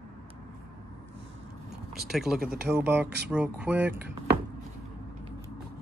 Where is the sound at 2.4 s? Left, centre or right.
Right.